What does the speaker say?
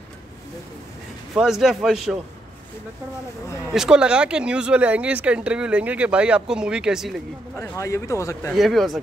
First day first show. इसको लगा के न्यूज़ वाले आएंगे, इसका इंटरव्यू लेंगे कि भाई आपको मूवी कैसी लगी। अरे हाँ, ये भी तो हो सकता है, ये भी हो सकता है।